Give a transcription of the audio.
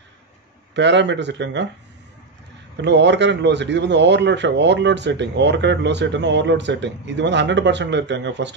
Parameters இருக்காங்க. இல்லை over current low set, இது வந்து overload setting, over current low செட்னு overload setting. இது வந்து 100% இருக்காங்க. ஃபர்ஸ்ட்.